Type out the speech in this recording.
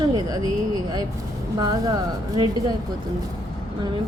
లేదు, అది బాగా రెడ్గా అయిపోతుంది. మనం ఏం.